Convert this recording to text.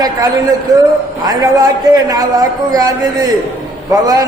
కరుణతో ఆయన వాకే, నా వాక్కు కాదు ఇది. భగవాన్.